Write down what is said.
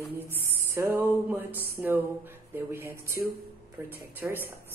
And it's so much snow that we have to protect ourselves.